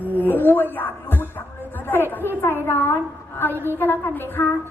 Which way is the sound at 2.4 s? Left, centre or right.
Left.